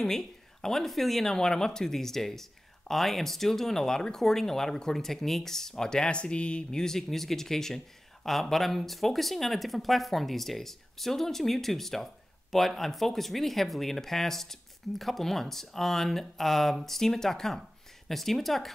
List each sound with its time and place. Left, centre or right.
0.0 s speech: centre